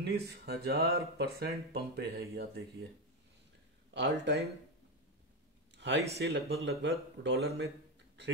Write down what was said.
19,000% pump पे है ये, आप देखिए all time high से लगभग लगभग डॉलर में।